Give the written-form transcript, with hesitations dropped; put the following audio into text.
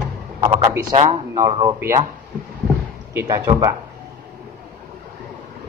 Apakah bisa 0 rupiah? Kita coba.